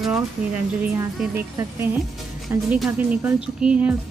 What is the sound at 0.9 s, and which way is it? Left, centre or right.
Speech, centre.